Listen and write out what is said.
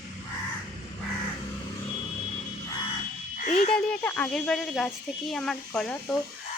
এই ডালিয়াটা আগের বারের গাছ থেকেই আমার করা, তো।